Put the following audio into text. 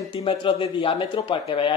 Centímetros de diámetro para que veáis.